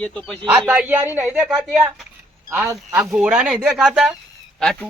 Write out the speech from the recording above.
તો પછી આ તૈયારી નહીં દેખાતી? આ ગોળા નહીં દેખાતા? આ.